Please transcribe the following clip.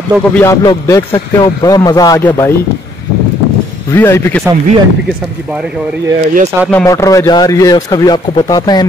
लोगों को भी आप लोग देख सकते हो, बड़ा मज़ा आ गया भाई। VIP किस्म की बारिश हो रही है। ये साथ में मोटरवे जा रही है, उसका भी आपको बताते हैं।